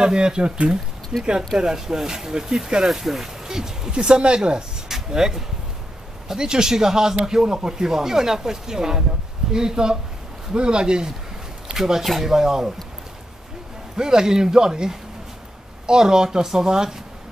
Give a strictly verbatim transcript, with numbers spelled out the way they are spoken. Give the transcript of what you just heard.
Miért jöttünk? Kiket keresnek? Vagy kit keresnek? Itt, itt hiszen meg lesz. Meg? Hát dicsőség a háznak, jó napot kívánok! Jó napot kívánok! Én itt a vőlegény követségébe járok. Vőlegényünk Dani arra adta szavát,